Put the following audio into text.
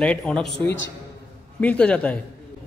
Light on off switch मिल तो जाता है।